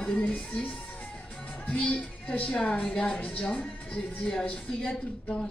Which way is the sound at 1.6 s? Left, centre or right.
Centre.